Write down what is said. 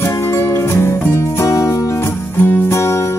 (no speech)